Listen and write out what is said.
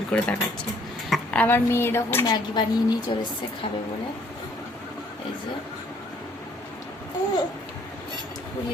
করে তাকাচ্ছে। আর আমার মেয়ে দেখো ম্যাগি বানিয়ে নিয়ে চলে এসছে খাবে বলে। এই যে।